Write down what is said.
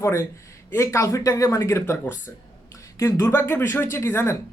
পরে এই কালপিটটাকে মানে গ্রেপ্তার করছে। কিন্তু দুর্ভাগ্যের বিষয় হচ্ছে কি জানেন?